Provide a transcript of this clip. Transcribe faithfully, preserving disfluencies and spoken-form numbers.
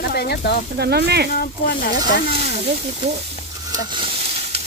Nó bé nhá to. Nó mẹ. Nó buồn là nó. Cái gì cũ.